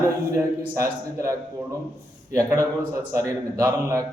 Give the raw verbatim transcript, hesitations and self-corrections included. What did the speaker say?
యూరియాకి శాస్త్రీయత లేకపోవడం, ఎక్కడ కూడా స- సరైన నిర్ధారణ లేకపోవడం.